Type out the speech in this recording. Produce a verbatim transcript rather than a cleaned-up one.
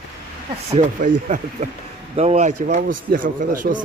Все понятно. Давайте, вам успехов, хорошо.